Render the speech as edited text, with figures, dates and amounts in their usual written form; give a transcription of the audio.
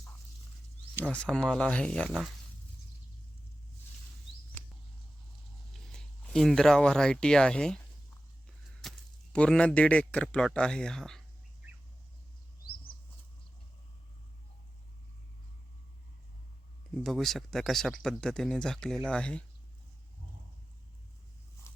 असा माल आहे याला. इंदिरा व्हरायटी आहे. पूर्ण 1.5 एकर प्लॉट आहे हा. बघू शकता कशा पद्धतीने झाकलेला आहे.